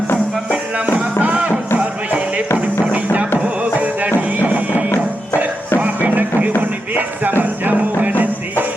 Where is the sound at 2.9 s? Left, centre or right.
Right.